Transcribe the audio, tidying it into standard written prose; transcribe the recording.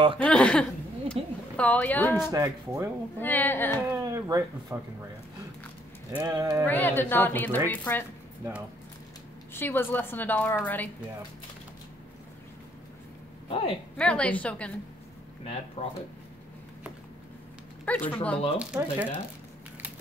Thalia. Rune Stag foil? Yeah. Fucking Rhea. Yeah. Rhea did not need the reprint. No. She was less than $1 already. Yeah. Hi. Marit Lage token. Mad Prophet. Bridge from Below. I'll take that.